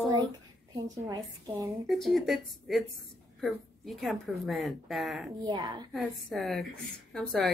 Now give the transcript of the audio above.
Like pinching my skin. But you can't prevent that. Yeah. That sucks. I'm sorry.